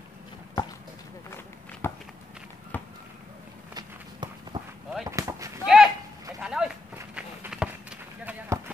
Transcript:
Oy. Okay! Teka na, oy.